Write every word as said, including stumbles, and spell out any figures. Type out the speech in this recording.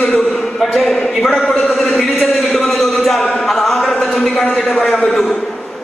കിട്ടും. പക്ഷേ ഇവിടെ കൊടുത്തതിന് തിരിച്ചെന്ത് കിട്ടുമെന്ന് ചോദിച്ചാൽ അത് ആഖിറത്തെ ചൂണ്ടിക്കാണിച്ചിട്ടേ പറയാൻ പറ്റൂ.